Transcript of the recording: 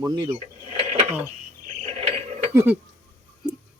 Monido. Oh.